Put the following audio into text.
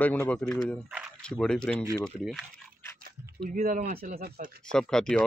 एक मिनट, बकरी को जरा अच्छी बड़ी फ्रेम की बकरी है। कुछ भी डालो, माशाल्लाह सब खाते। सब खाती है।